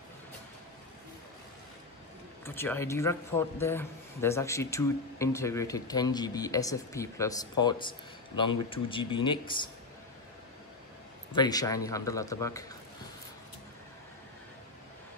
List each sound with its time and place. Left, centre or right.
2.4 s a man's voice: centre
11.3 s a man's voice: centre